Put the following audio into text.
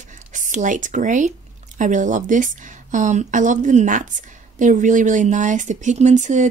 Slate Grey. I really love this. I love the mattes. They're really, really nice. They're pigmented.